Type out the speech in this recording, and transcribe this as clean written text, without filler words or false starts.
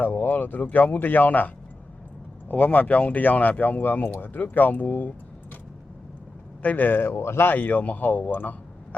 ပေါ့လို့သူတို့ပြောင်းဖူးတရောင်းတာဟိုဘက်မှာပြောင်းဖူးတရောင်းတာပြောင်းဖူးကမဟုတ်ဘူးသူတို့ပြောင်းဖူးတိတ်လေဟိုအလှကြီးတော့မဟုတ်ဘူးပေါ့နော်။